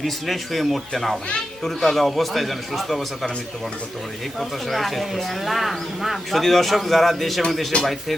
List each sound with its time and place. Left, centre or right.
0.0 s speech: centre
4.4 s speech: centre
7.7 s speech: left